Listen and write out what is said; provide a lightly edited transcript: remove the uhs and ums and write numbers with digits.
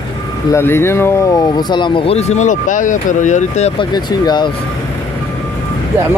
La línea no, pues a lo mejor y sí me lo paga, pero yo ahorita ya pa' qué chingados. Ya me